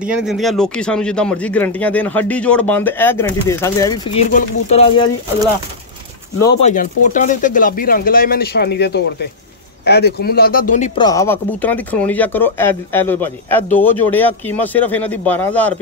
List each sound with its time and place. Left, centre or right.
0.0 s a man's voice: centre
4.3 s speech: left
6.6 s speech: left
11.0 s speech: centre